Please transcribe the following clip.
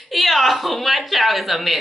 Yo, my child is a mess.